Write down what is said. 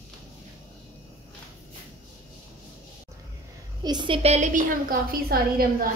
इससे पहले भी हम काफ़ी सारी रमज़ान।